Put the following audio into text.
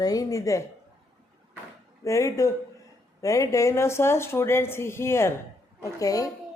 Nine ಇದೆ. Nine dinosaur students here, okay.